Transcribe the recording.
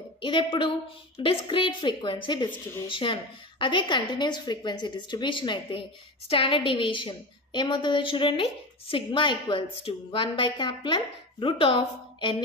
ఇది ఎప్పుడు? Discrete frequency distribution. అదే continuous frequency distribution అయితే స్టాండర్డ్ డివియేషన్ ఏమవుతుందో చూడండి. Sigma equals to 1 by capital N root of n.